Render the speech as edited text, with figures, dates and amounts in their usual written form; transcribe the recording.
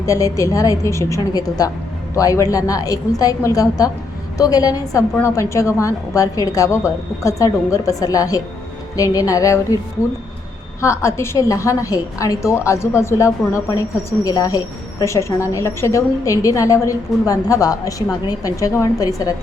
विद्यालय तेल्हारा येथे शिक्षण घेत होता. तो आईवडिलांना एकुलता एक मुलगा होता. तो गेल्याने संपूर्ण पंचगव्हाण उबारखेड गावावर दुःखाचा डोंगर पसरला आहे. लेंडे नाल्यावरील पूल हा अतिशय लहान आहे आणि तो आजूबाजूला पूर्णपणे खचून गेला आहे. प्रशासनाने लक्ष देऊन लेंडी नाल्यावरील पूल बांधावा अशी मागणी पंचगव्हाण परिसरातील.